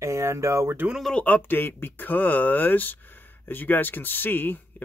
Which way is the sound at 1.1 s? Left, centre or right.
Left.